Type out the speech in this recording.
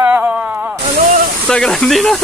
Allora, sta grandinando.